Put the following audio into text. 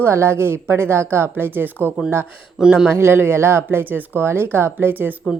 అలాగే ఇప్పటిదాకా అప్లై చేసుకోకుండా ఉన్న మహిళలు ఎలా అప్లై చేసుకోవాలి, ఇక అప్లై చేసుకుంటే.